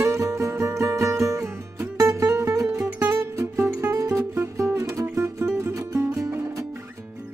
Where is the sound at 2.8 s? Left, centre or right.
Right.